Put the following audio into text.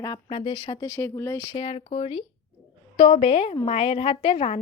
আপনাদের সাথে সেগুলোই শেয়ার করি। তবে মায়ের হাতে রান্না।